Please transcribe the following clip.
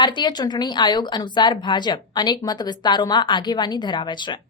ભારતીય ચૂંટણી આયોગ અનુસાર ભાજપ અનેક મત વિસ્તારોમાં આગેવાની ધરાવે છે.